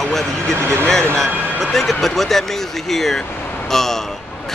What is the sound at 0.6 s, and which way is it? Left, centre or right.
Speech, right.